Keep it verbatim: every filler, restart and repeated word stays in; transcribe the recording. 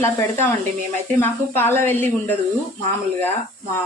ఇలా పెడతామండి మేమైతే. మాకు పాలవెల్లి ఉండదు మామూలుగా మా.